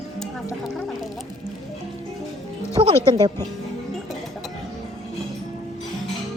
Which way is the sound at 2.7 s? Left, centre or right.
Centre.